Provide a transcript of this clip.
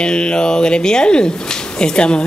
En lo gremial estamos.